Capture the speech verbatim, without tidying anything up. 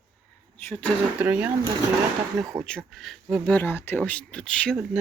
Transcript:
Що це за троянда, то я так не хочу вибирати. Ось тут ще одна.